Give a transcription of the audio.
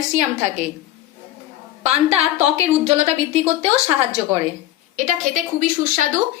Calcium থাকে। পান্তা ত্বকের উজ্জ্বলতা বৃদ্ধি করতেও সাহায্য করে। এটা খেতে খুবই সুস্বাদু।